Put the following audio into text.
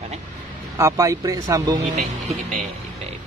Apa iprik sambung? Ipik, ipik, ipik.